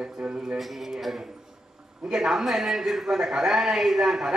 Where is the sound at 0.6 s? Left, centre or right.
Centre.